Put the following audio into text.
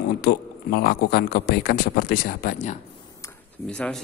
Untuk melakukan kebaikan seperti sahabatnya. Misal.